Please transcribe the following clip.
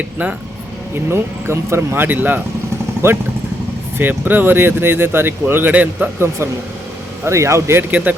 ಡೇಟ್ನ ಇನ್ನೂ ಕನ್ಫರ್ಮ್ ಮಾಡಿಲ್ಲ. But February 15ನೇ ತಾರೀಕು ಒಳಗಡೆ ಅಂತ ಕನ್ಫರ್ಮು. ಆದರೆ ಯಾವ ಡೇಟ್ಗೆ ಅಂತ.